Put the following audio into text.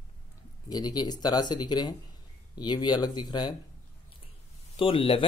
ये देखिए इस तरह से दिख रहे हैं, ये भी अलग दिख रहा है। तो 11।